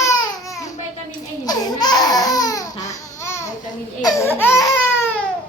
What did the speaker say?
Yung vitamin A, hindi na. Ha? Vitamin A, hindi na.